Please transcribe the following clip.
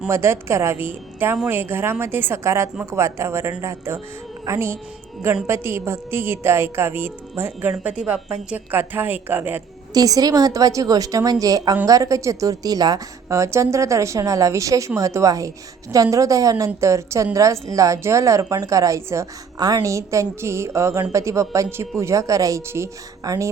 मदत करावी. त्यामुळे घरामध्ये सकारात्मक वातावरण राहतं आणि गणपती भक्तिगीतं ऐकावीत, गणपती बाप्पांच्या कथा ऐकाव्यात. तिसरी महत्त्वाची गोष्ट म्हणजे अंगारक चतुर्थीला चंद्रदर्शनाला विशेष महत्त्व आहे. चंद्रोदयानंतर चंद्राला जल अर्पण करायचं आणि त्यांची गणपती बाप्पांची पूजा करायची आणि.